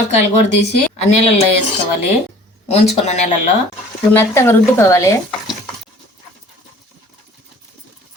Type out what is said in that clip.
మునక్కాయలు కూడా తీసి ఆ నీళ్ళల్లో వేసుకోవాలి. ఉంచుకున్న నీళ్ళల్లో ఇప్పుడు మెత్తగా రుద్దుకోవాలి.